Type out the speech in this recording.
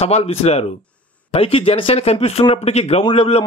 సవాల్ విసిరారు. పైకి జనసేన కనిపిస్తున్నప్పటికీ గ్రౌండ్ లెవెల్లో.